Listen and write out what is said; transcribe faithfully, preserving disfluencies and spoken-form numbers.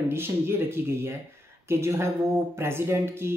Condition ये रखी गई है कि जो है वो प्रेसिडेंट की।